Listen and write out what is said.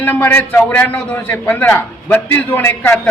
Number आहे 9421532271.